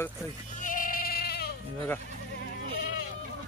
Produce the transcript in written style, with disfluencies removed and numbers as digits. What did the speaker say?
हे बघा.